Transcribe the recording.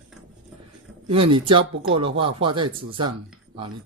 因为你胶不够的话，画在纸上啊，你。